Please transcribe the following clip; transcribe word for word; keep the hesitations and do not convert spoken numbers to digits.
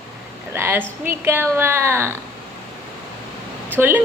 ரஷ்மிகாவா? சொல்லுங்க.